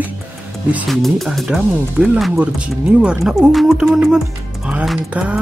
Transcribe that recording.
Di sini ada mobil Lamborghini warna ungu teman-teman. Mantap.